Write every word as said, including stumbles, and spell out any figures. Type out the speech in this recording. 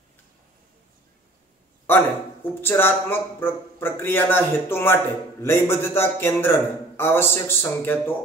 અને ઉપચારાત્મક પ્રક્રિયાના હેતુ માટે લયબદ્ધતા કેન્દ્રને આવશ્યક સંકેતો.